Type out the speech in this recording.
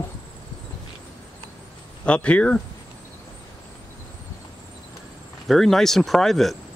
Up here, very nice and private.